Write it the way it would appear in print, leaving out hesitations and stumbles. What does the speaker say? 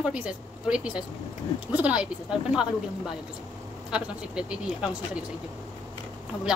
4 pieces or 8 pieces. Gusto ko na 8 pieces. Parang nakakalugi lang yung bayad kasi. Tapos ng £80 na siya dito sa Egypt. Mabibili.